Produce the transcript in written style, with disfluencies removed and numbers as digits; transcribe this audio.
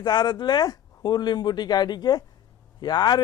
தாரத்தில் ஊர்லிம்புட்டிக்கு அடிக்க யார்?